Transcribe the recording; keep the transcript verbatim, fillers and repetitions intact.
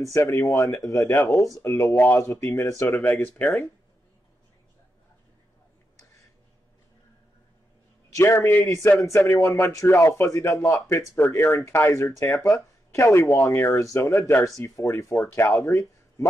seventy-one, the Devils. Loise with the Minnesota Vegas pairing. Jeremy eighty-seven seventy-one, Montreal. Fuzzy Dunlop, Pittsburgh. Aaron Kaiser, Tampa. Kelly Wong, Arizona. Darcy forty-four, Calgary.